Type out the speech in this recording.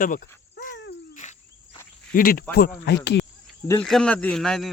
बघ, एडिट ऐकी. दिल करणार ती नाही.